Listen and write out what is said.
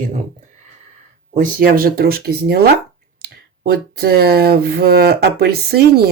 Ось я вже трошки зняла. От в апельсині.